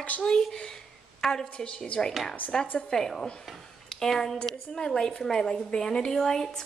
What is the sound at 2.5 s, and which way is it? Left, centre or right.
Speech, centre.